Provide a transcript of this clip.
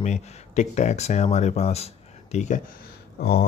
में टिक टैक्स हैं हमारे पास, ठीक है। और।